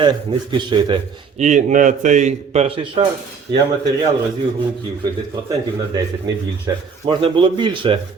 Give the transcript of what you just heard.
Не спішити. І на цей перший шар я матеріал розвів ґрунтівкою, десь процентів на 10, не більше. Можна було більше.